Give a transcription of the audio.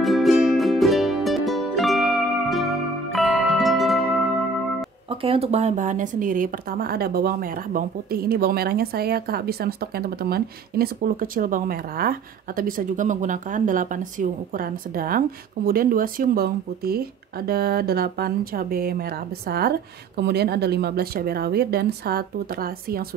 Oke, untuk bahan-bahannya sendiri, pertama ada bawang merah, bawang putih. Ini bawang merahnya saya kehabisan stok ya teman-teman. Ini 10 kecil bawang merah, atau bisa juga menggunakan 8 siung ukuran sedang. Kemudian 2 siung bawang putih, ada 8 cabai merah besar, kemudian ada 15 cabai rawit dan 1 terasi yang sudah